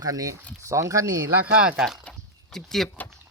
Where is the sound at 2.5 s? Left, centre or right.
Centre.